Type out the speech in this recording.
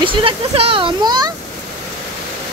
বৃষ্টি দেখতেছ আম্মু?